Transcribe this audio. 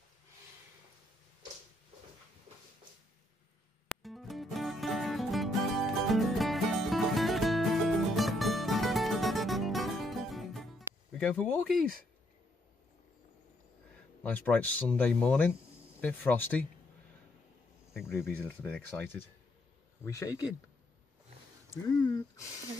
We're going for walkies. Nice bright Sunday morning, bit frosty. I think Ruby's a little bit excited. Are we shaking? Mm.